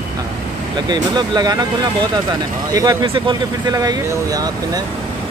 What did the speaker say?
हाँ लग गई, मतलब लगाना खोलना बहुत आसान है। हाँ, एक बार फिर से खोल के फिर से लगाइए। यहाँ पिन है।